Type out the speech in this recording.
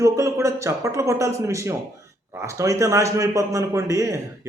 ఒక్కరు కూడా చప్పట్లు కొట్టాల్సిన విషయం. రాష్ట్రం అయితే నాశనం అయిపోతుంది అనుకోండి.